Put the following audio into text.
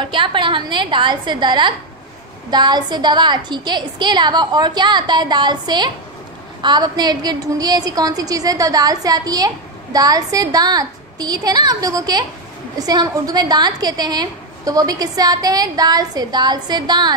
और क्या पढ़ा हमने? दाल से दरख्त, दाल से दवा, ठीक है। इसके अलावा और क्या आता है दाल से? आप अपने इर्द गिर्द ढूंढिए ऐसी कौन सी चीज़ है तो दाल से आती है। दाल से दांत, टीथ है ना आप लोगों के, उसे हम उर्दू में दांत कहते हैं, तो वो भी किससे आते हैं? दाल से। दाल से दांत।